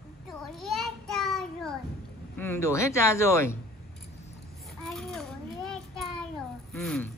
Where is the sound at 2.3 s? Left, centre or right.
Centre.